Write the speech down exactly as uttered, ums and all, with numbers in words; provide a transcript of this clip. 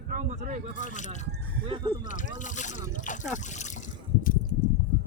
বছরে।